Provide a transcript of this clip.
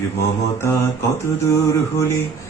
মমতা কত দূর হলে।